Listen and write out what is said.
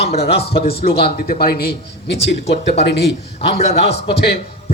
আমরা রাজপথে স্লোগান দিতে পারিনি, মিছিল করতে পারিনি, আমরা রাজপথে।